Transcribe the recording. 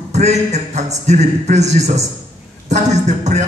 Praying and thanksgiving. Praise Jesus. That is the prayer.